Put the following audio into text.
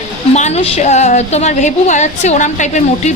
মানুষ তোমার ভেপু বাজাচ্ছে ওরম টাইপের মোটিভ।